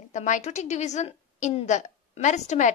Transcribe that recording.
The mitotic division in the meristematic